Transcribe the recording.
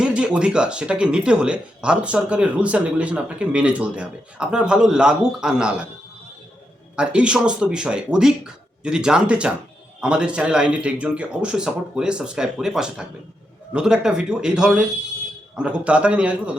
যে অধিকার সেটাকে নিতে হলে ভারত সরকারের rules and regulation আপনাকে মেনে চলতে হবে, আপনার ভালো লাগুক আর না লাগুক। আর এই সমস্ত বিষয়ে অধিক যদি জানতে চান, আমাদের চ্যানেল আইএনডি টেকজোনকে অবশ্যই সাপোর্ট করে সাবস্ক্রাইব করে পাশে থাকবেন। নতুন একটা ভিডিও এই ধরনের আমরা খুব তাড়াতাড়ি নিয়ে আসবো।